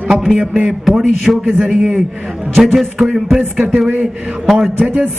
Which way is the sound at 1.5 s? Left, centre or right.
Centre.